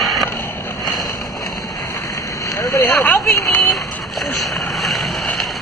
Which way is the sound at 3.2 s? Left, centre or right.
Left.